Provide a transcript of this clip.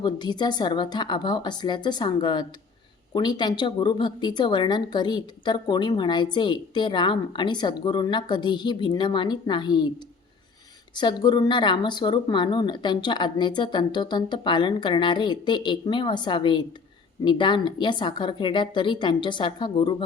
बुद्धीचा सर्वथा अभाव असल्याचं सांगत. कुणी त्यांच्या गुरुभक्तीचं वर्णन करीत तर कोणी म्हणायचे, ते राम आणि सद्गुरूंना कधीही भिन्न मानीत नाहीत. सद्गुरूंना रामस्वरूप मानून त्यांच्या आज्ञेचं तंतोतंत पालन करणारे ते एकमेव असावेत. निदान या साखरखेर्ड्यात तरी त्यांच्यासारखा गुरुभक्त.